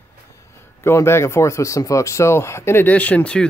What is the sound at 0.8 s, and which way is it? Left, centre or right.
Speech, left.